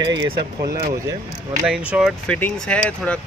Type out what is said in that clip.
है, ये सब खोलना है मुझे, मतलब in short fittings है, थोड़ा।